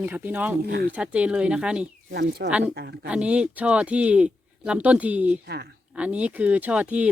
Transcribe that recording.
ค่ะพี่น้องนี่ชัดเจนเลยนะคะนี่ ลำช่อ อัน ก็ต่างกัน อันนี้ช่อที่ลำต้นที ค่ะ อันนี้คือช่อที่